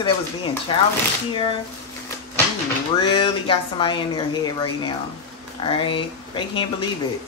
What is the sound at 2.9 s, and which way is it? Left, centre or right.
Speech, centre.